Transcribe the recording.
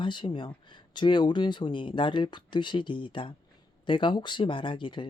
하시며 주의 오른손이 나를 붙드시리이다. 내가 혹시 말하기를.